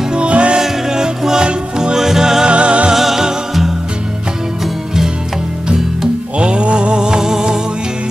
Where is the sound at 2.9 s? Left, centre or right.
Centre.